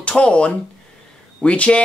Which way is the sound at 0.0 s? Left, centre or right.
Left.